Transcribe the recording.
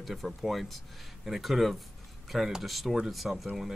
Different points, and it could have kind of distorted something when they